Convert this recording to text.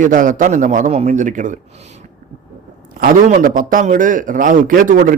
இந்த மாதம் அமைந்திருக்கிறது. அதுவும் அந்த 10ஆம் வீடு ராகு கேதுவோடு.